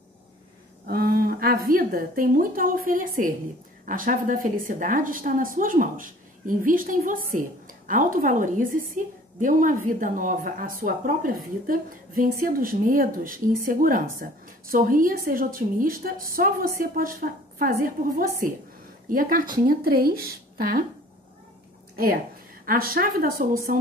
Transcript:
A vida tem muito a oferecer-lhe. A chave da felicidade está nas suas mãos. Invista em você. Autovalorize-se, dê uma vida nova à sua própria vida, vencer dos medos e insegurança. Sorria, seja otimista, só você pode fazer por você. E a cartinha 3, tá? É a chave da solução.